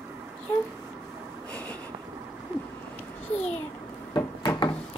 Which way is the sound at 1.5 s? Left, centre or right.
Left.